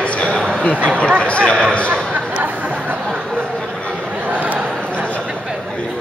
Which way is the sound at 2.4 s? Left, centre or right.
Right.